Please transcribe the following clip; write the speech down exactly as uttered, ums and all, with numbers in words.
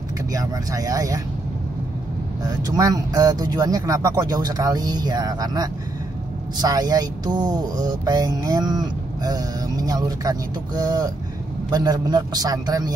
kediaman saya ya. E, cuman e, tujuannya kenapa kok jauh sekali ya, karena saya itu e, pengen e, menyalurkannya itu ke benar-benar pesantren.